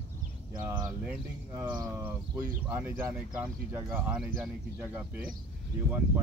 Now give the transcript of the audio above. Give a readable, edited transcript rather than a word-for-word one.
या लैंडिंग कोई आने जाने काम की जगह, आने जाने की जगह पे ये 1.